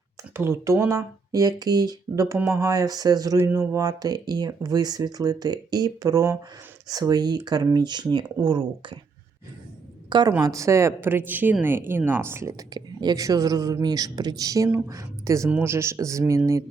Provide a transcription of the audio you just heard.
Плутона, який допомагає все зруйнувати і висвітлити, і про свої кармічні уроки. Карма – це причини і наслідки. Якщо зрозумієш причину, ти зможеш змінити.